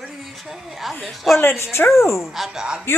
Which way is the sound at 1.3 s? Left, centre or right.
Left.